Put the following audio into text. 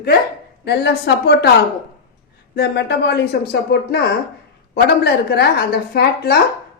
நல்லா சப்போர்ட் ஆகும். இந்த மெட்டபாலிசம் சப்போர்ட்னா உடம்புல இருக்கிற அந்த ஃபேட்லாம்.